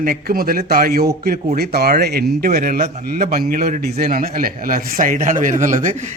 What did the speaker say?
Neck മുതൽ യോക്കിൽ കൂടി താഴെ എൻഡ് വരെയുള്ള നല്ല ഭംഗിയുള്ള ഒരു ഡിസൈനാണ് അല്ലേ? അല്ല, സൈഡാണ് വരുന്നുള്ളത്.